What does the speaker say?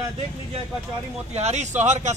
देख लीजिए कचहरी मोतिहारी शहर का।